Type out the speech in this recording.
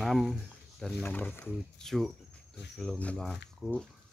6 dan nomor 7 itu belum laku.